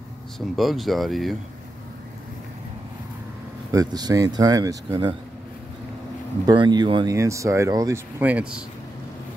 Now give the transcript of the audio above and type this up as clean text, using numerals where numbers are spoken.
some bugs out of you, but at the same time, it's gonna burn you on the inside. All these plants.